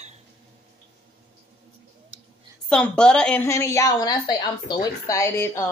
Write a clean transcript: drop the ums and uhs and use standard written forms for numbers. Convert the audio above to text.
Some butter and honey, y'all. When I say I'm so excited,